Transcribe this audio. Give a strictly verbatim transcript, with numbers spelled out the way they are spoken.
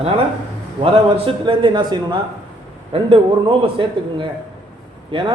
அதனால் வர வருஷத்துலேருந்து என்ன செய்யணும்னா ரெண்டு ஒரு நோம்பை சேர்த்துக்குங்க. ஏன்னா.